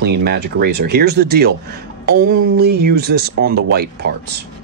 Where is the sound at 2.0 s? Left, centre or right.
Right.